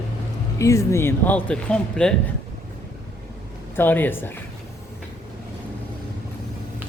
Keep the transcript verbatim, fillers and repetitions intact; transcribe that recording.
İznik'in altı komple tarihi eser.